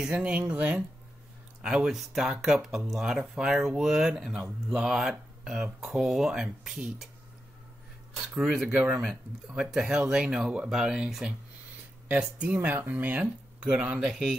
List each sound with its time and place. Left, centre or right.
0.0 s speech: centre
4.7 s speech: centre
8.4 s speech: centre
12.1 s speech: right